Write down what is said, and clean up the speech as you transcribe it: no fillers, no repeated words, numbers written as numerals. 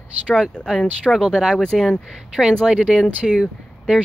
and struggle that I was in translated into there's